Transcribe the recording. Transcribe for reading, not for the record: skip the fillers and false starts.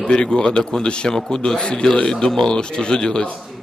Берегу Радхакунда Шьямакунда он сидел и думал, что же делать.